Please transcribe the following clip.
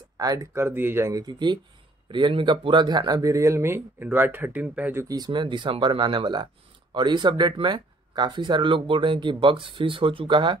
Add कर दिए जाएंगे, क्योंकि Realme का पूरा ध्यान अभी Realme Android 13 पे है, जो कि इसमें दिसंबर में आने वाला है। और इस अपडेट में काफ़ी सारे लोग बोल रहे हैं कि बग्स फिक्स हो चुका है।